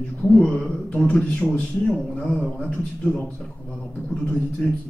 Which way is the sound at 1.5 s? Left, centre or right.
Centre.